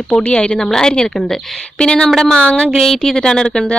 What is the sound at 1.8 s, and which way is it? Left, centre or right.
Speech, left.